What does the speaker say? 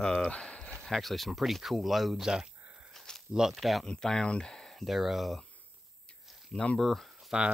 Actually, some pretty cool loads I lucked out and found. They're number 5.